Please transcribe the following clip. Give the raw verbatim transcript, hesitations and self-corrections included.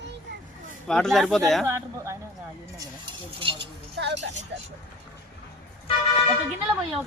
Water సరిపోతాయా? Water పో- అయినా అవి ఉన్నాయి కదా, జగ్గు మగ్గు. ఒక గిన్నెలో పోయి.